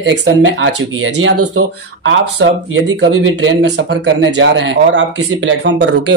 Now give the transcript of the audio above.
Action में आ चुकी है। जी हाँ दोस्तों, आप सब यदि कभी भी ट्रेन में सफर करने जा रहे हैं और आप किसी प्लेटफॉर्म पर रुके